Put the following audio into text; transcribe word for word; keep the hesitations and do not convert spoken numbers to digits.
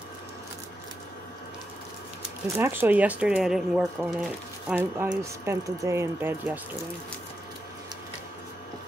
Because actually yesterday I didn't work on it. I, I spent the day in bed yesterday.